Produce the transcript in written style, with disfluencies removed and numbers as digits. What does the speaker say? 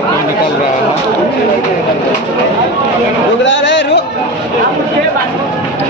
निकल रहा है। रुक रहा है, रुक।